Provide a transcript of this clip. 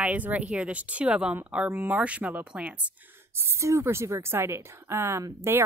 Guys, right here, there's two of them, are marshmallow plants. Super, super excited. They